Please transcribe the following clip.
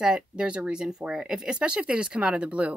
That there's a reason for it, especially if they just come out of the blue.